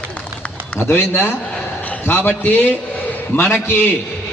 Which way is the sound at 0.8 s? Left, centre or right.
Left.